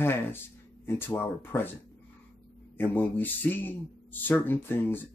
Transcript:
Past into our present. And when we see certain things